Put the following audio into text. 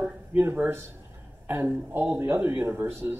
Universe and all the other universes.